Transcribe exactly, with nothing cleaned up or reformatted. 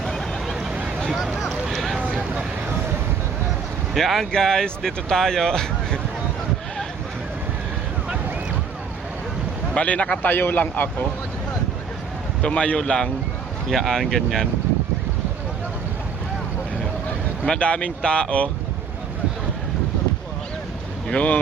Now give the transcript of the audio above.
Yan guys, dito tayo. Bali nakatayo lang ako. Tumayo lang. Yan, ganyan. Madaming tao. Yun.